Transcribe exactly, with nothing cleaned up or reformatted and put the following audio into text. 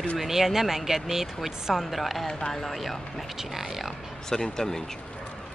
Örülnél, nem engednéd, hogy Szandra elvállalja, megcsinálja? Szerintem nincs.